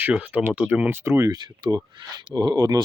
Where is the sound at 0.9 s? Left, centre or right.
Right.